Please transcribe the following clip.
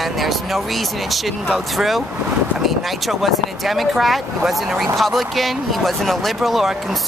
And there's no reason it shouldn't go through. I mean, Nitro wasn't a Democrat, he wasn't a Republican, he wasn't a liberal or a conservative.